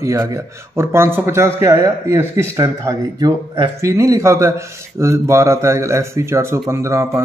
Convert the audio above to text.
ये आ गया। और 550 क्या आया, ये इसकी स्ट्रेंथ आ गई। जो FE नहीं लिखा होता है, बार आता है FE 415,